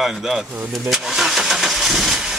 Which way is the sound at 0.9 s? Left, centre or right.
Centre.